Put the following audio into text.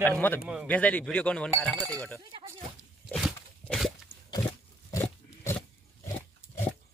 अनि म त बेच्दै भिडियो गर्नु भन्नु राम्रो त्यहीबाट।